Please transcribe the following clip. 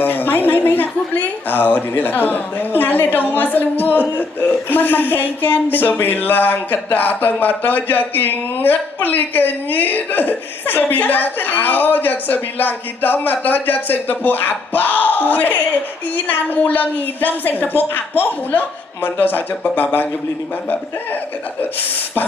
Mai, mai, mai laku, Beli. Oh, dini laku. Oh, ngalih tongos luung. Men, men kéngkén, Beli. Sebilang kedateng mata jag inget beli kenyi. Sebilang, oh, jag sebilang kidem mata jag sing tepuk apa. Wéh, inan mula ngidem sing tepuk apa mula? Mento saja babang beli niman, Mbak Bedek. Pang